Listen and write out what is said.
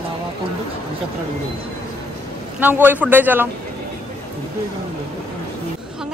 നമുക്ക് പോയി ഫുഡ് കഴിച്ചാലോ?